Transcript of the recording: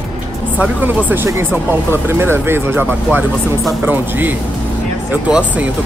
Sabe quando você chega em São Paulo pela primeira vez no Jabaquara e você não sabe pra onde ir? Eu tô assim, eu tô